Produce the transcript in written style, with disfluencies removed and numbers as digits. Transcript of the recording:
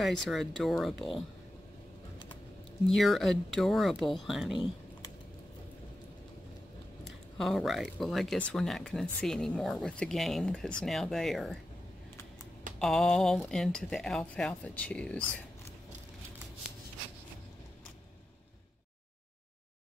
Guys are adorable. You're adorable, honey. All right, well, I guess we're not going to see any more with the game because now they are all into the alfalfa chews.